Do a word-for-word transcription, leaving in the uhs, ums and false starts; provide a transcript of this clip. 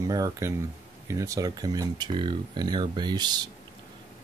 American units that have come into an air base.